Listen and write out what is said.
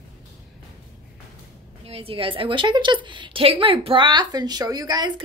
Anyways, you guys, I wish I could just take my bra off and show you guys.